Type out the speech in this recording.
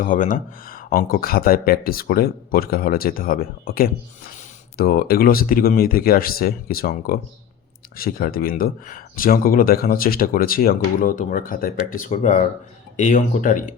হবে না, অঙ্ক খাতায় প্র্যাকটিস করে পরীক্ষা হলে যেতে হবে। ওকে, তো এগুলো হচ্ছে ত্রিকোণমিতি থেকে আসছে কিছু অঙ্ক। শিক্ষার্থীবৃন্দ, যে অঙ্কগুলো দেখানোর চেষ্টা করেছি এই অঙ্কগুলো তোমরা খাতায় প্র্যাকটিস করবে। আর এই অঙ্কটারই